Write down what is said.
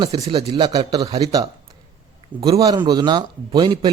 సిరిసిల్ల జిల్లా కలెక్టర్ హరిత గురువారం రోజున బోయినపల్లి.